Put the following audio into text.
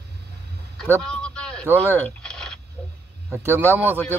¿Qué ole? Aquí andamos, aquí.